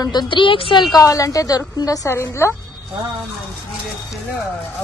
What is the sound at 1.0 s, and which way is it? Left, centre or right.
A woman's voice, left.